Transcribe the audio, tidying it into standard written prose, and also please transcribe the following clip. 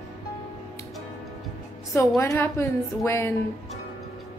So what happens when